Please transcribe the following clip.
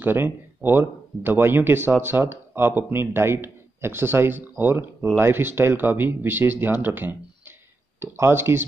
करें और दवाइयों के साथ साथ आप अपनी डाइट, एक्सरसाइज और लाइफस्टाइल का भी विशेष ध्यान रखें। तो आज की इस